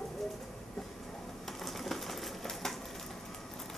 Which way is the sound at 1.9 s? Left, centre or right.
Centre.